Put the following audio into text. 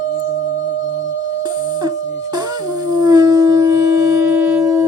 ইদমর্ঘম। Om Shri সূর্যায়।